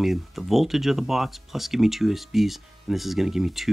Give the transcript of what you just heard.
The voltage of the box plus give me two USBs, and this is going to give me two.